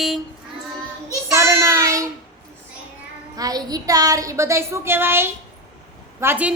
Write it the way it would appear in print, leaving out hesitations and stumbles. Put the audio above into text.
શરણાઈ, હા, એ ગિટાર, એ બધાય શું કહેવાય? વાજિંત્ર.